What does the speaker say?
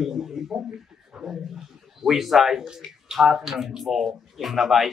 We say partnering for innovation.